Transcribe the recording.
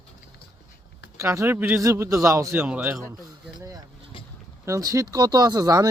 কাঠের ব্রিজের উপর যাওছি আমরা এখন। এখন শীত কত আছে জানি।